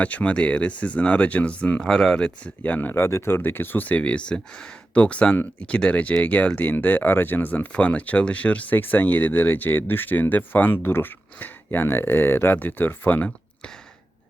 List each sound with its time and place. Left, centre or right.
0.0 s a man's voice: centre
1.8 s a man's voice: centre
2.9 s a man's voice: left